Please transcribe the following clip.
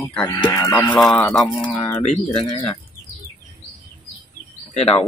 Cần đông lo đông điếm gì đó nghe nè. Cái đầu.